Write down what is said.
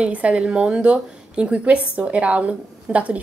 Di sé del mondo in cui questo era un dato di